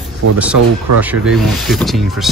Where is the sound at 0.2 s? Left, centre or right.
Right.